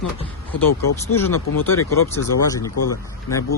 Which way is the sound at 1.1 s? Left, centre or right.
Centre.